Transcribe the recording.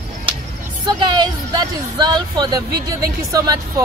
So guys, that is all for the video. Thank you so much for